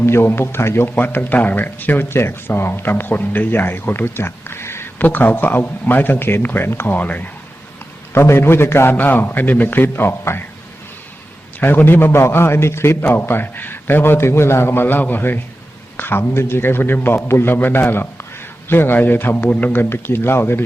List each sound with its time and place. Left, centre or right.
0.0 s a man's voice: left
8.1 s speech: left
11.6 s speech: left